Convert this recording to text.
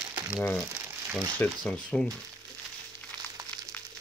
На планшет Samsung.